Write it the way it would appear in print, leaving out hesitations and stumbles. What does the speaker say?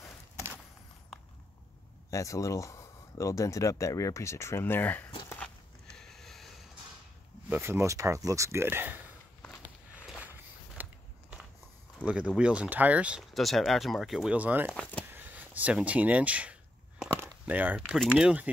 That's a little dented up, that rear piece of trim there. But for the most part, it looks good. Look at the wheels and tires. It does have aftermarket wheels on it. 17-inch. They are pretty new.